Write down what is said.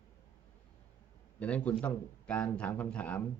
ดังนั้นคุณต้องการถามคำถาม